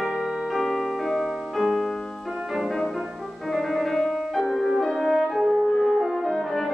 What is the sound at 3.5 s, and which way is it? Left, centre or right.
Music, centre.